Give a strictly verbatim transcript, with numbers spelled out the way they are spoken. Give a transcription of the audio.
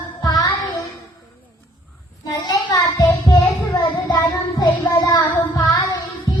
பாதையில் நல்ல வார்த்தை பேசுவது தர்மம் செய்வதாகும். பாதையில்.